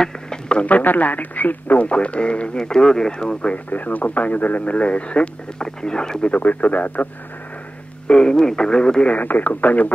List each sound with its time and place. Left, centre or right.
0.0 s a sound: centre
0.7 s speech: left; by 3.5 s centre
3.5 s speech: left; by 6.3 s centre
6.3 s speech: left
8.1 s speech: centre
9.1 s speech: left